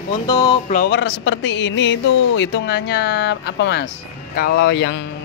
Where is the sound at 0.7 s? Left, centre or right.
Left.